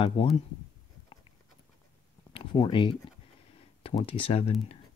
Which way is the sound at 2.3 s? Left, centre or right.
Centre.